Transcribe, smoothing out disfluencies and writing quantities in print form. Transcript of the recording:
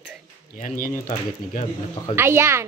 Yan yung target ni Gab. Napakagaling. Ayan.